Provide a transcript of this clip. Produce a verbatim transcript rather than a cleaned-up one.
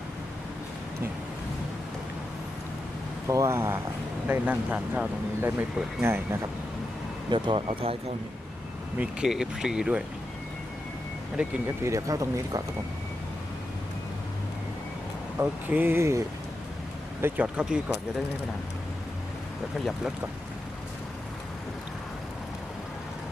นี่ เพราะว่าได้นั่งทานข้าวตรงนี้ได้ไม่เปิดง่ายนะครับ เดี๋ยวถอดเอาท้ายเข้านี้ มี เค เอฟ ซี ด้วย ไม่ได้กิน เค เอฟ ซี เดี๋ยวเข้าตรงนี้ดีกว่าครับผม โอเค ได้จอดเข้าที่ก่อนจะได้ไม่ปัญหาเดี๋ยวขยับรถก่อน